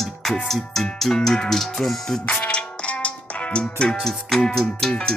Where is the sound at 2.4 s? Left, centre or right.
Left.